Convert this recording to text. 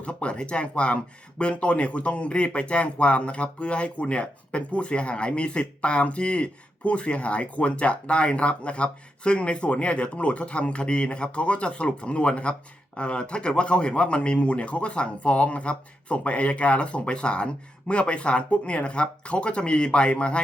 เขาเปิดให้แจ้งความเบื้องต้นเนี่ยคุณต้องรีบไปแจ้งความนะครับ เพื่อให้คุณเนี่ยเป็นผู้เสียหายมีสิทธิ์ตามที่ผู้เสียหายควรจะได้รับนะครับ ซึ่งในส่วนเนี่ยเดี๋ยวตำรวจเขาทำคดีนะครับเขาก็จะสรุปสำนวนนะครับ ถ้าเกิดว่าเขาเห็นว่ามันมีมูลเนี่ยเขาก็สั่งฟ้องนะครับ ส่งไปอัยการแล้วส่งไปศาลเมื่อไปศาลปุ๊บเนี่ยนะครับเขาก็จะมีใบมาให้